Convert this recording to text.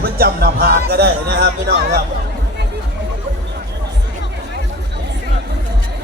เพิ่นจำหน้าผากก็ได้นะครับพี่น้องครับ